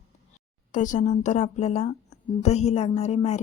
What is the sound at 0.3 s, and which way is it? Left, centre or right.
A woman's voice, left.